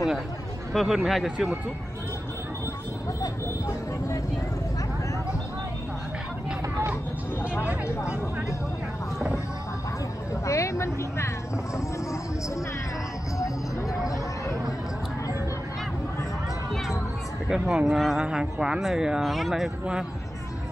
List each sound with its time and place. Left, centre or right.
0.7 s speech: centre
3.2 s vehicle: left
7.8 s speech: left
10.4 s speech: left
17.5 s speech: centre